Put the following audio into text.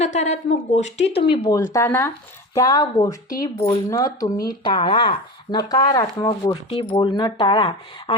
नकारात्मक गोष्टी तुम्ही बोलताना त्या गोष्टी बोलणं तुम्ही टाळा. नकारात्मक गोष्टी बोलणं टाळा.